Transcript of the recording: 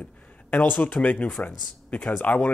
And also to make new friends, because I wanted